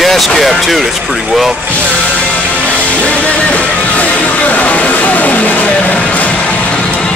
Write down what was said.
Gas cap too, that's pretty well.